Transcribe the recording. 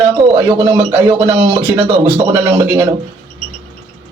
Ako, ayoko nang magsenador. Gusto ko na lang maging ano.